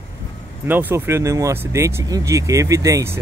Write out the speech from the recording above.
Não sofreu nenhum acidente, indique evidência.